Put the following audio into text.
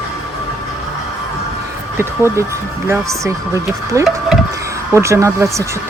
Підходить для всіх видів плит. Отже, на 24.